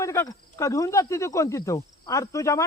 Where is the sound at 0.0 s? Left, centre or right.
Centre.